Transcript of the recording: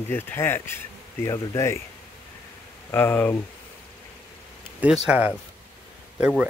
Just hatched the other day. This hive, there were